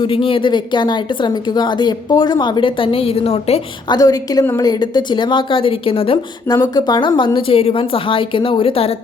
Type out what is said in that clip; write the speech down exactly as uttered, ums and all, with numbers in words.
ചുരുങ്ങിയത് വെക്കാനായിട്ട് ശ്രമിക്കുക. അത് എപ്പോഴും അവിടെ തന്നെ ഇരുന്നോട്ടെ. അതൊരിക്കലും നമ്മൾ എടുത്ത് ചിലവാക്കാതിരിക്കുന്നതും നമുക്ക് പണം വന്നു ചേരുവാൻ സഹായിക്കുന്ന ഒരു തര.